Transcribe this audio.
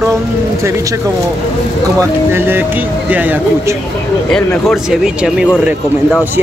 Un ceviche como el de aquí de Ayacucho. El mejor ceviche, amigos, recomendado.